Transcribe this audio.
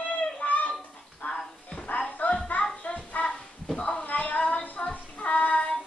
Julen. Bamses, Bamsor, Bamsor, Bam, många gör så kan.